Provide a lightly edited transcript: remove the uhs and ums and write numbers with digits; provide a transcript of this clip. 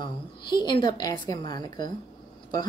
He ended up asking Monica for